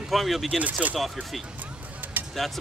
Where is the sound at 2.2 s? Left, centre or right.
Right.